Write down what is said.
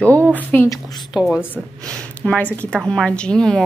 Ô, Fendi custosa. Mas aqui tá arrumadinho, ó.